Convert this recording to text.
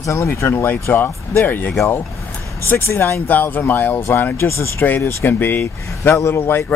And let me turn the lights off. There you go. 69,000 miles on it, just as straight as can be. That little light